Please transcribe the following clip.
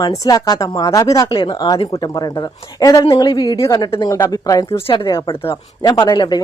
മനസ്സിലാക്കാത്ത മാതാപിതാക്കളെയാണ് ആദ്യം കുറ്റം പറയേണ്ടത്. ഏതായാലും നിങ്ങൾ ഈ വീഡിയോ കണ്ടിട്ട് നിങ്ങളുടെ അഭിപ്രായം തീർച്ചയായിട്ടും രേഖപ്പെടുത്തുക. ഞാൻ പറഞ്ഞില്ല എവിടെയെങ്കിലും.